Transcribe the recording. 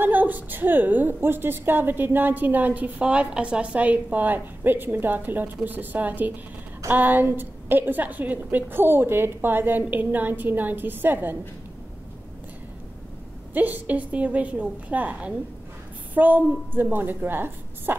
Arnolfs 2 was discovered in 1995, as I say, by Richmond Archaeological Society, and it was actually recorded by them in 1997. This is the original plan from the monograph.